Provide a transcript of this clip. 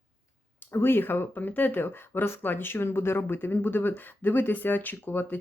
Виїхав, пам'ятаєте, в розкладі, що він буде робити? Він буде дивитися, очікувати.